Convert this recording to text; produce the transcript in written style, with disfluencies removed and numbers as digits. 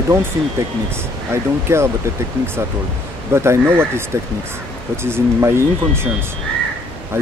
Don't think techniques. I don't care about the techniques at all. But I know what is techniques. That is in my inconscience. I